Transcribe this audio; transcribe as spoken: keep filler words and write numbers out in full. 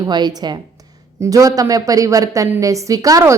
હોય છે. જો તમે પરિવર્તનને સ્વીકારો.